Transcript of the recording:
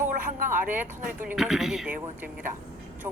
서울 한강 아래에 터널이 뚫린 건 이번이 네 번째입니다.